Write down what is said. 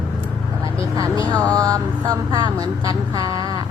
สวัสดีค่ะแม่ออม ซ่อมผ้าเหมือนกันค่ะ